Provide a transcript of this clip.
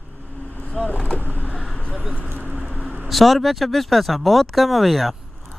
100 रुपया 26 पैसा, बहुत कम है भैया।